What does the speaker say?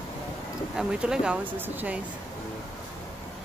É muito legal esses sutiãs.